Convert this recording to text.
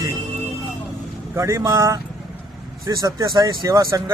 કડીમાં શ્રી સત્યસાઈ સેવા સંઘ.